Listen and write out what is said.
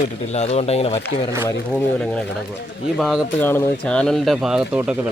ഇട്ടിട്ടില്ല. അതുകൊണ്ട് ഇങ്ങനെ വറ്റി വരേണ്ട മരുഭൂമി പോലെ ഇങ്ങനെ കിടക്കുക. ഈ ഭാഗത്ത് കാണുന്നത് ചാനലിന്റെ ഭാഗത്തോട്ടൊക്കെ.